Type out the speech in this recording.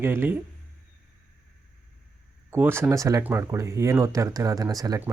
ಇಲ್ಲಿ ಕೋರ್ಸನ್ನು ಸೆಲೆಕ್ಟ್ ಮಾಡ್ಕೊಳ್ಳಿ. ಏನು ಓದ್ತಾ ಇರ್ತೀರ ಅದನ್ನು ಸೆಲೆಕ್ಟ್.